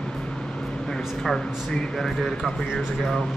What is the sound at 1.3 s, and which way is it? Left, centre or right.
Speech, centre.